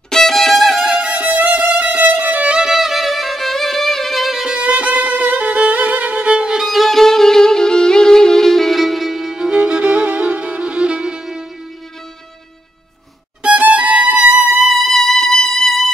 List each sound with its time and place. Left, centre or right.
0.1 s music: centre
1.0 s music: right
2.5 s music: centre
4.6 s violin: right
6.2 s violin: centre
6.6 s violin: centre
9.5 s music: right
13.6 s violin: right
14.7 s music: centre